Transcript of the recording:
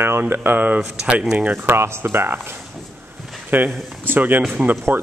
Round of tightening across the back. Okay, so again, from the port